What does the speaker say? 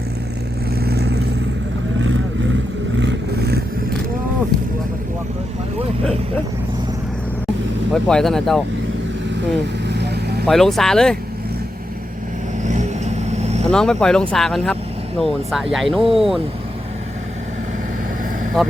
ไว้ปล่อยท่านนะเจ้า ปล่อยลงสระเลย เอาน้องไปปล่อยลงสระกันครับโน่นสระใหญ่โน่น